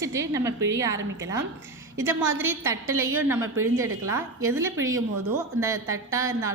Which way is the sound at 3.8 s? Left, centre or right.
Right.